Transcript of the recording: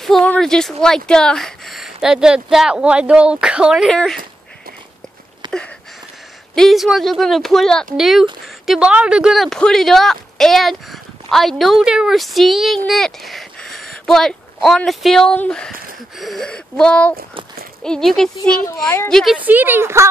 Former just like that one old corner. These ones are gonna put up new. Tomorrow they're gonna put it up, and I know they were seeing it, but on the film, well, you can see these.